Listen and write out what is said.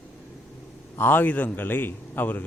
ஆயுதங்களை அவர்கள்.